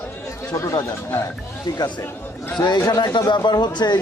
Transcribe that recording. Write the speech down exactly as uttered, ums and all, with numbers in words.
ছোটটা দেন, হ্যাঁ ঠিক আছে। তো এইখানে একটা ব্যাপার হচ্ছে।